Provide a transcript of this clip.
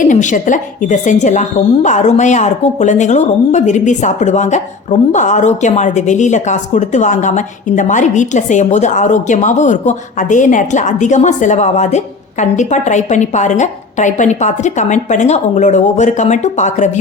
நிமிஷத்தில் இதை செஞ்செல்லாம் ரொம்ப அருமையாக இருக்கும். குழந்தைகளும் ரொம்ப விரும்பி சாப்பிடுவாங்க. ரொம்ப ஆரோக்கியமானது. வெளியில் காசு கொடுத்து வாங்காமல் இந்த மாதிரி வீட்டில் செய்யும்போது ஆரோக்கியமாகவும் இருக்கும். அதே நேரத்தில் அதிகமாக செலவாகாது. கண்டிப்பாக ட்ரை பண்ணி பாருங்கள். ட்ரை பண்ணி பார்த்துட்டு கமெண்ட் பண்ணுங்கள். உங்களோட ஒவ்வொரு கமெண்ட்டும் பார்க்குற.